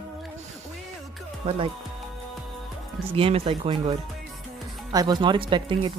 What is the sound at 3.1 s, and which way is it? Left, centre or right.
Speech, right.